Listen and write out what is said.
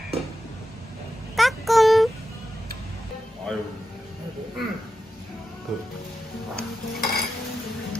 까꿍. 아유.